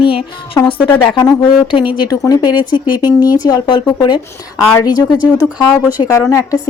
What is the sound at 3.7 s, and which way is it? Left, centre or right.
Speech, left.